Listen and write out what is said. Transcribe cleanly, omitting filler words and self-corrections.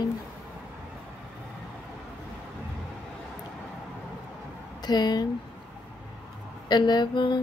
10, 11.